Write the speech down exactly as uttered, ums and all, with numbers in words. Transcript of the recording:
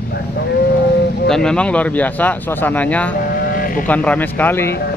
Dan memang luar biasa suasananya, bukan ramai sekali.